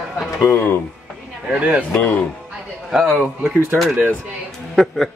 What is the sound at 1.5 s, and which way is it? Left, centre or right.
Speech, right.